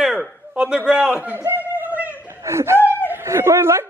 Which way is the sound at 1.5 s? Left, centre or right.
Right.